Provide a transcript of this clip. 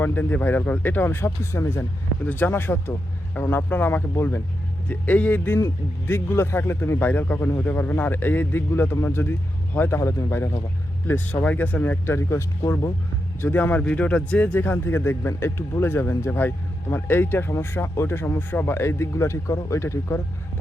Content দিয়ে viral করা, এটাও আমি সব কিছু আমি জানি। কিন্তু জানা সত্ত্বেও এখন আপনারা আমাকে বলবেন যে এই এই দিকগুলো থাকলে তুমি ভাইরাল কখনোই হতে পারবে না, আর এই এই দিকগুলো তোমার যদি হয় তাহলে তুমি ভাইরাল হবা। প্লিজ সবাই কাছে আমি একটা রিকোয়েস্ট করব, যদি আমার ভিডিওটা যে যেখান থেকে দেখবেন একটু বলে যাবেন যে ভাই তোমার এইটা সমস্যা, ওইটা সমস্যা, বা এই দিকগুলো ঠিক করো, ওইটা ঠিক করো।